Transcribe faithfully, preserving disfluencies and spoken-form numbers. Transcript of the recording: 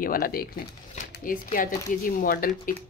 ये वाला देख लें, ये इसकी आ जाती है जी मॉडल पिक।